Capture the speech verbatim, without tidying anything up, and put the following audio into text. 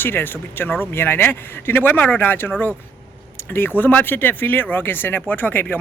ရှိတယ်ဆိုပြီးကျွန်တော်တို့မြင်နိုင်တယ်ဒီနေ့ပွဲမှာတော့ဒါကျွန်တော်တို့ဒီဂိုးသမားဖြစ်တဲ့ Philip Jorgensen နဲ့ပွဲထွက်ခဲ့ပြီးတော့။